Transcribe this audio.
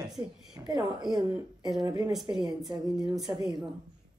Sì, però io era la prima esperienza, quindi non sapevo.